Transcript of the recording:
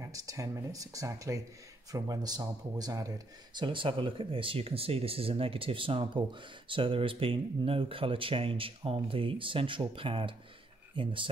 At 10 minutes exactly from when the sample was added. So let's have a look at this. You can see this is a negative sample, so there has been no colour change on the central pad in the